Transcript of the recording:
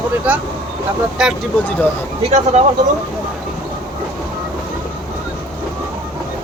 এটা আপনার fat deposit হবে। ঠিক আছে, আবার চলুন।